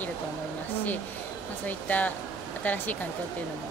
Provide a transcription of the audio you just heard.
きると思いますし、そういった新しい環境っていうのも。